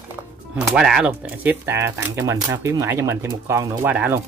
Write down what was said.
Quá đã luôn, ship tặng cho mình, khuyến mãi cho mình thêm một con nữa, quá đã luôn.